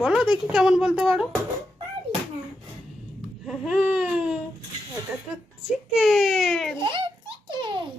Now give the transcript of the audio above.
বলো দেখি কেমন বলতে পারো। পারি না। হ্যাঁ, এটা তো চিকেন। চিকেন।